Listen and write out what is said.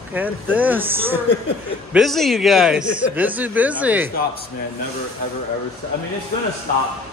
Look at this. Busy, you guys. Busy, busy. Never stops, man. Never, ever, ever stops. I mean, it's gonna stop.